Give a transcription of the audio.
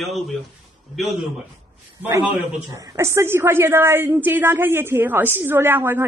要不要，不要肉买，买好也不穿。那十几块钱的，你这张看也挺好，洗手两块。